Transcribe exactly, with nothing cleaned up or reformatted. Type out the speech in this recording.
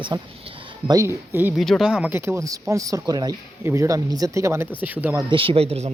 ভাই, এই ভিডিওটা আমাকে কেউ স্পন্সর করে নাই, এই ভিডিওটা আমি নিজের থেকে বানাইতেছি শুধু আমার দেশি ভাইদের জন্য।